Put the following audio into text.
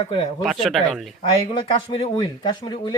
করে 500 টাকা only। আর এগুলো কাশ্মীরি উইল, কাশ্মীরি উইলের।